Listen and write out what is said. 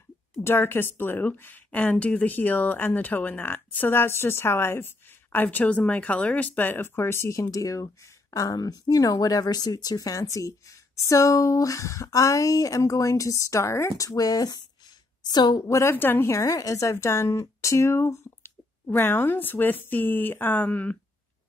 darkest blue and do the heel and the toe in that. So that's just how I've chosen my colors, but of course you can do, you know, whatever suits your fancy. So I am going to start with, so what I've done here is I've done two rounds with the